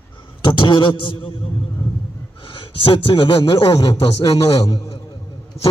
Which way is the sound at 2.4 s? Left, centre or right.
Left.